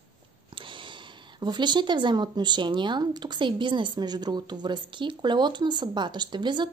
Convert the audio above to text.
В личните взаимоотношения, тук са и бизнес, между другото, връзки, колелото на съдбата ще влизат.